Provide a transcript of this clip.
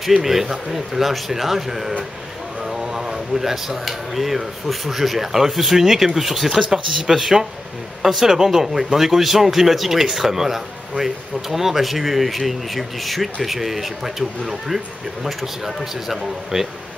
Mais par contre, l'âge, c'est l'âge. Au bout d'un, oui, faut que je gère. Alors il faut souligner quand même que sur ces 13 participations, un seul abandon, dans des conditions climatiques extrêmes. Voilà, oui. Autrement, bah, j'ai eu des chutes que j'ai pas été au bout non plus, mais pour moi, je considère pas que c'est des abandons. Oui.